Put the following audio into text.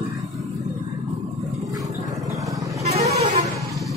(no speech)